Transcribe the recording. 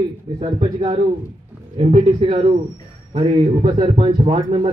మీ సర్పంచ్ గారు, ఎంపీటీసీ గారు, మరి ఉప సర్పంచ్, వార్డు మెంబర్.